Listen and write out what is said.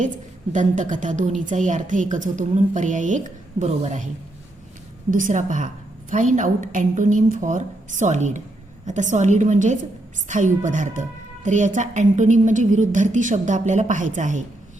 दंतकथा. दोन्हीचाही अर्थ एकच होतो, म्हणून पर्याय एक बरोबर आहे. दुसरा पहा, Find out antonym for solid. आता सॉलिड म्हणजेच स्थायू पदार्थ, तर याचा अँटोनिम म्हणजे विरुद्धार्थी शब्द आपल्याला पाहायचा आहे.